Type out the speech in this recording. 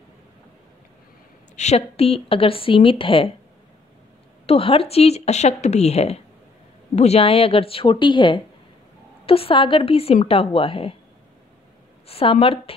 शक्ति अगर सीमित है तो हर चीज़ अशक्त भी है। भुजाएं अगर छोटी है तो सागर भी सिमटा हुआ है। सामर्थ्य।